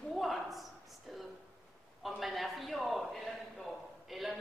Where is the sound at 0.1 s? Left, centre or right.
Centre.